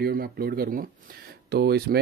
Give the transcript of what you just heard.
मैं अपलोड करूँगा। तो इसमें।